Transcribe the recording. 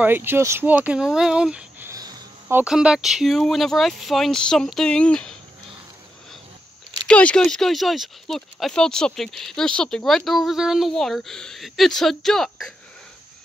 Alright, just walking around. I'll come back to you whenever I find something. Guys, guys, guys, guys, look, I found something. There's something right over there in the water. It's a duck.